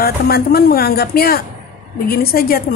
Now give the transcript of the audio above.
Teman-teman menganggapnya begini saja.